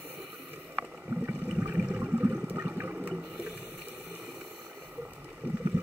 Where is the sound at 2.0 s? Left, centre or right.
Right.